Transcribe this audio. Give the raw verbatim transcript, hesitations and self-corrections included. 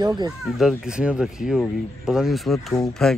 इधर किसी ने रखी होगी, पता नहीं उसमें थूक फेंक।